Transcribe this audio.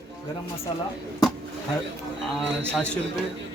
गरम मसाला 700 रुपये.